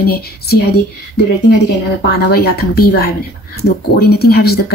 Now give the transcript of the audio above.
ꯁꯤ ꯍꯥꯏꯗꯤ ꯗꯤꯔꯦꯛꯇꯤꯡ ꯍꯥꯏꯗꯤ ꯀꯩꯅꯣ ꯍꯥꯏꯕ ꯄꯥꯅꯕ ꯌꯥꯊꯪ ꯄꯤꯕ ꯍꯥꯏꯕꯅꯦꯕ। ꯑꯗꯣ ꯀꯣꯑꯣꯔꯗꯤꯅꯦꯇꯤꯡ ꯍꯥꯏꯕꯁꯤꯗ।